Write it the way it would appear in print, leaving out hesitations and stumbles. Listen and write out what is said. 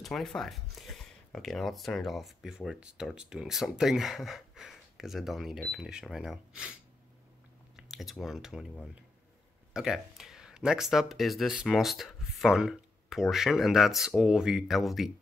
25. Okay, now let's turn it off before it starts doing something, because I don't need air conditioning right now. It's warm 21. Okay, next up is this most fun portion, and that's all of the